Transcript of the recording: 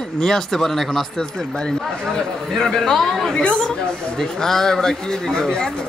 নিয়ে আসতে পারেন এখন আস্তে আস্তে বাইরে। হ্যাঁ, কি ভিডিও।